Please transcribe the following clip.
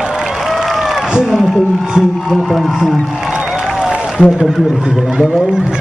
Szymon Chojnicki dla Państwa jako pierwszy wylądował.